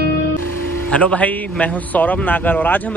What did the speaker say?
hello भाई, मैं हूं सौरभ नागर और आज हम